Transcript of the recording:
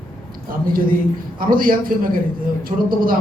আপনি যদি, আমরা তো ইয়াং ফিল্ম মেকারই, ছোটন তো বোধহয়।